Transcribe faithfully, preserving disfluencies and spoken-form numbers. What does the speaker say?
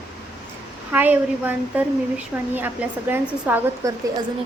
Hi everyone, तर मी विश्वानी आपल्या सगळ्यांचं स्वागत करते अजून.